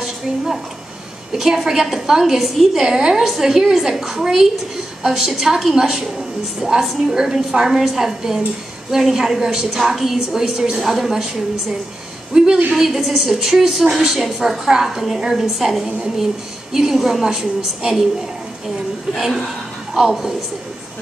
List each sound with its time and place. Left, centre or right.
1.4 s a woman's voice: centre
12.3 s a woman's voice: right
12.7 s a woman's voice: centre
19.1 s a woman's voice: centre